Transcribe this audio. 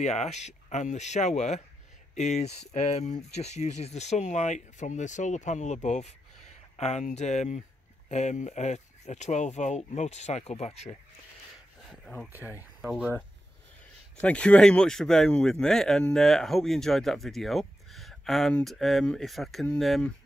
The ash and the shower is just uses the sunlight from the solar panel above and a 12-volt motorcycle battery. Okay, I'll thank you very much for bearing with me, and I hope you enjoyed that video. And if I can